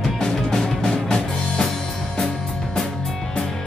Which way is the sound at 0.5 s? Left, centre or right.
Left.